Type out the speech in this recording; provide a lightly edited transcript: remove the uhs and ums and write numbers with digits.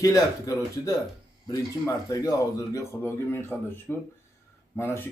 Kelyapti, короче-da. 1-martaga hozirgi Xudoga ming qatla shukur. Mana shu.